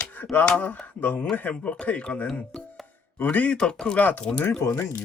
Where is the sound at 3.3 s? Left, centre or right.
Left.